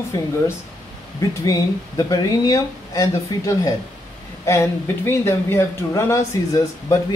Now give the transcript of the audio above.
Fingers between the perineum and the fetal head, and between them we have to run our scissors, but we